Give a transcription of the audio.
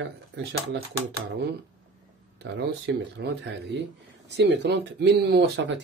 إن شاء الله تكونوا ترون 6030. هذه 6030 من مواصفات.